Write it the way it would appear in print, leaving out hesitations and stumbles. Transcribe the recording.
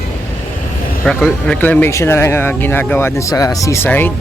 Reclamation na lang ginagawa dun sa seaside.